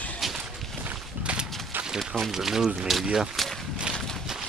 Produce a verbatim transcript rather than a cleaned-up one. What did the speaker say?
Here comes the news media.